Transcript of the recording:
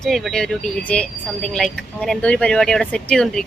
ഇവിടെ ഒരു DJ something like അങ്ങനെ എന്തോ ഒരു പരിപാടി അവിടെ സെറ്റ് ചെയ്തുകൊണ്ടിരിക്കും.